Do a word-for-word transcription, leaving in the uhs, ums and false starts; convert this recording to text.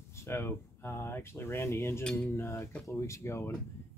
So uh, I actually ran the engine uh, a couple of weeks ago and